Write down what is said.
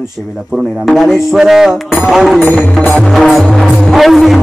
सेवेला पूर्ण राम ज्ञानेश्वर. माऊली.